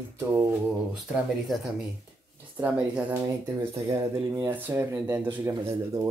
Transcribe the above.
Vinto strameritatamente, strameritatamente questa gara d'eliminazione, prendendosi la medaglia d'oro.